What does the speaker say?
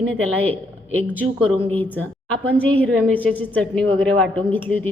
त्याला एकजीव करून घ्यायचं. आपण जे हिरव्या मिरच्याची चटणी वगैरे वाटून घेतली होती.